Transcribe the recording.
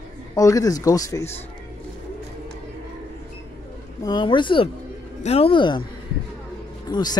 Oh, look at this ghost face. Where's the... All the...